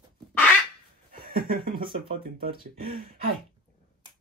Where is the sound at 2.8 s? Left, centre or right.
Right.